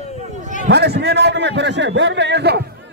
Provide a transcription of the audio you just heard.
Mana shu meni oldimga kurashi, bormi E'zoz?